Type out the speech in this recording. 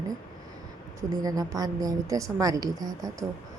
ફુદીનાના પાનને આવી રીતે સમારી લીધા હતા. તો.